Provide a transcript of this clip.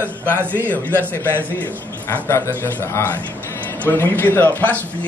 Basil. You gotta say Basil. I thought that's just an I. But when you get the apostrophe